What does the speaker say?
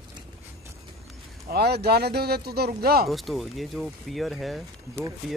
आ जाने दे तू तो रुक जा। दोस्तों ये जो पियर है, दो पियर।